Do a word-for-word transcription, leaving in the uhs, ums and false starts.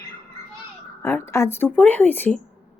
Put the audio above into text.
আর আজ দুপুরে হয়েছে।